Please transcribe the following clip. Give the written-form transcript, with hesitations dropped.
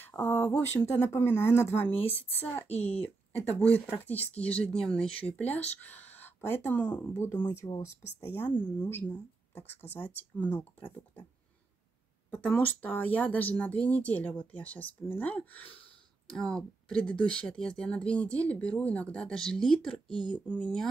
В общем-то, напоминаю, на 2 месяца, и это будет практически ежедневно еще и пляж, поэтому буду мыть волосы постоянно, нужно, так сказать, много продукта. Потому что я даже на 2 недели, вот я сейчас вспоминаю, предыдущий отъезд, я на 2 недели беру иногда даже литр, и у меня